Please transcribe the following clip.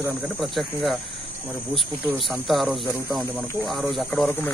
దానికని ప్రత్యేకంగా మరి బూసిపుట్టు సంత ఆ రోజు జరుగుతూ ఉంది మనకు. ఆ రోజు అక్కడ వరకు మేము.